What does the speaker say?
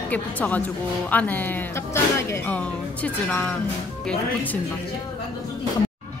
이렇게 붙여가지고 안에 짭짤하게. 치즈랑 이렇게 붙인 맛.